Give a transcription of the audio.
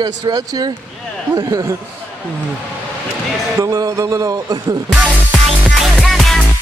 Guys stretch here? Yeah. The little.